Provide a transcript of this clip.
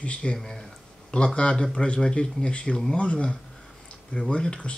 Системе. Блокада производительных сил мозга приводит к